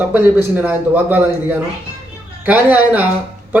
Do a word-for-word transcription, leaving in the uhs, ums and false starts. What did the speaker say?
తప్పని చెప్పేసి నేను ఆయనతో వాగ్వాదానికి దిగాను. కానీ ఆయన.